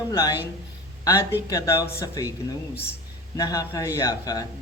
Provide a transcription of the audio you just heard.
Line, adik ka daw sa fake news. Nakakahiya ka.